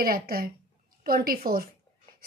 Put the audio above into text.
रहता है 24।